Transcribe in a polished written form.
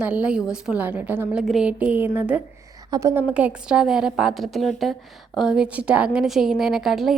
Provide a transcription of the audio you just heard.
നല്ല യൂസ്ഫുള്ളാണ് കേട്ടോ നമ്മൾ ഗ്രേറ്റ് ചെയ്യുന്നത്. അപ്പം നമുക്ക് എക്സ്ട്രാ വേറെ പാത്രത്തിലോട്ട് വെച്ചിട്ട് അങ്ങനെ ചെയ്യുന്നതിനെക്കാട്ടിലും.